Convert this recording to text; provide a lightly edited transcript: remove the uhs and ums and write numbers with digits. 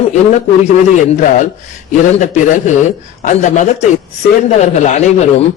என்ன கூறுகிறது என்றால், இறந்த பிறகு அந்த மதத்தை சேர்ந்தவர்கள் அனைவரும்.